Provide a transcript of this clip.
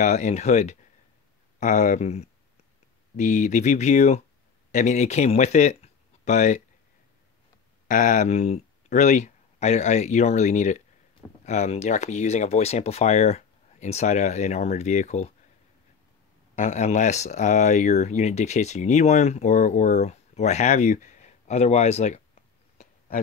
And hood. The VPU, I mean, it came with it, but really, you don't really need it. You're not gonna be using a voice amplifier inside an armored vehicle unless your unit dictates you need one or what have you. Otherwise, like,